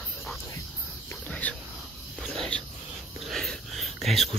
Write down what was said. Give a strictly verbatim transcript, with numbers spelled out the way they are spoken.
ભૂત આવ્યું, ભૂત આવ્યું, ભૂત આવ્યું, ભૂત આવ્યું. Guys.